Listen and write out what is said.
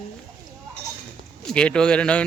Gate वगैरे नवीन.